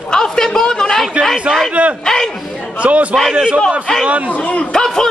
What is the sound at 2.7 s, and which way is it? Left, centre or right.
A man's voice, right.